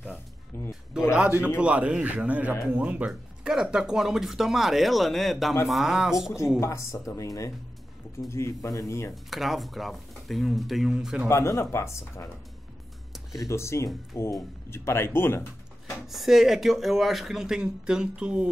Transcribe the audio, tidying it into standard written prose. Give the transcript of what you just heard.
Tá. Dourado indo pro laranja, né? Já pra um âmbar. Cara, tá com aroma de fruta amarela, né? Damasco. Um pouco de passa também, né? Um pouquinho de bananinha. Cravo, cravo. Tem um fenômeno. Banana passa, cara. Aquele docinho, o de Paraibuna. Sei, é que eu acho que não tem tanto.